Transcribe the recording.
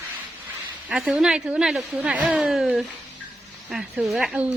อ่ะ ถือหน่อย ถือหน่อยลูก ถือหน่อย เออ อ่ะ ถือละ เออ